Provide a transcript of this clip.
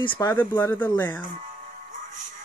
By the blood of the Lamb.